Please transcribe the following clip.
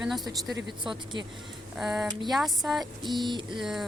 94% м'яса і.